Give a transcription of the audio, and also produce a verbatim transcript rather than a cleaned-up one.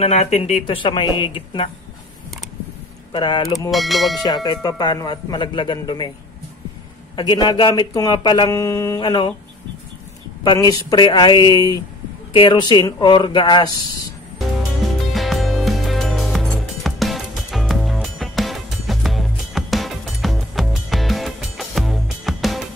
Na natin dito sa may gitna para lumuwag-luwag siya kahit papano at malaglagan dumi. Ang ginagamit ko nga palang ano pang-spray ay kerosene or gas.